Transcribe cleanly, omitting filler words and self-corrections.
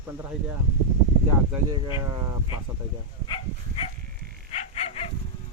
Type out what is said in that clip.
15 आहे त्या, त्या आजाचे एक 5-7 आहे त्या.